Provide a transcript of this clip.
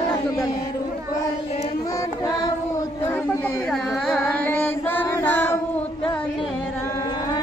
રૂપલે મઢાવું તને રાણી બનાવું તને.